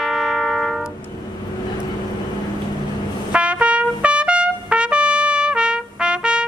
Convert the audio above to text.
(no speech)